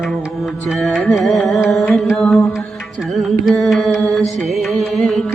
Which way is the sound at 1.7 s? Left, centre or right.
Centre.